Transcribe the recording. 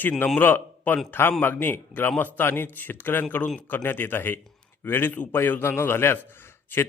अशी नम्र पण ठाम मागणी ग्रामस्थ आणि शेतकऱ्यांकडून करण्यात येत आहे. वेळीच उपाययोजना न झाल्यास.